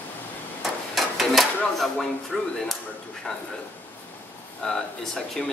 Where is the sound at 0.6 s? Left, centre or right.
Centre.